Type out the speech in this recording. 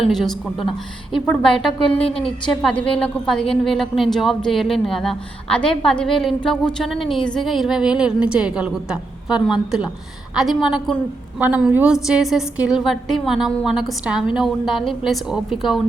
చూసుకుంటున్నాను. ఇప్పుడు బయటకు వెళ్ళి నేను ఇచ్చే 10,000కు 15,000కు నేను జాబ్ చేయలేను కదా. అదే 10,000 ఇంట్లో కూర్చొని నేను ఈజీగా 20,000 ఎర్న్ చేయగలుగుతాను పర్ మంత్లో. అది మనకు మనం యూజ్ చేసే స్కిల్ బట్టి మనకు స్టామినా ఉండాలి, ప్లస్ ఓపిక.